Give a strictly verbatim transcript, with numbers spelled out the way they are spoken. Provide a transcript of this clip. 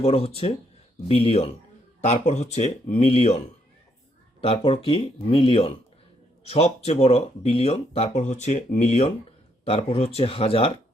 বড় হচ্ছে বিলিয়ন, তারপর হচ্ছে মিলিয়ন, তারপর কি মিলিয়ন। সবচেয়ে বড় বিলিয়ন, তারপর হচ্ছে মিলিয়ন, তারপর হচ্ছে হাজার।